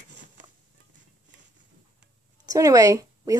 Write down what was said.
So anyway, we